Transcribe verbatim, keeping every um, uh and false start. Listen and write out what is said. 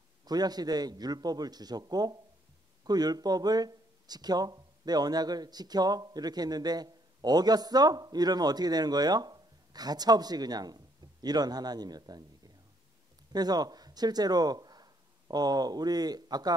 구약시대에 율법을 주셨고 그 율법을 지켜, 내 언약을 지켜 이렇게 했는데 어겼어? 이러면 어떻게 되는 거예요? 가차없이 그냥 이런 하나님이었다는 얘기예요. 그래서 실제로 어 우리 아까